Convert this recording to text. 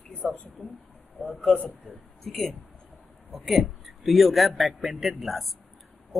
के हिसाब से तुम कर सकते हो, ठीक है। ओके, तो ये हो गया back painted glass.